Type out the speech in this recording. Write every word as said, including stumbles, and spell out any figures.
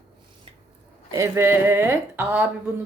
Evet. Abi bunu.